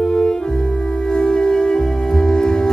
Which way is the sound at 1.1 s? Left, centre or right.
Left.